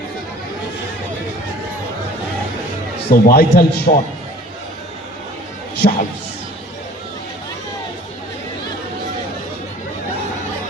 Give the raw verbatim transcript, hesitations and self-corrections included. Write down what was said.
So vital shot, Charles.